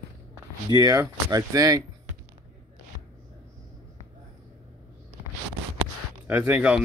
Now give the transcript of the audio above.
Yeah, I think I'll